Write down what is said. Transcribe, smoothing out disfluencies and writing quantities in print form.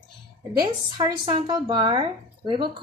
This horizontal bar, we will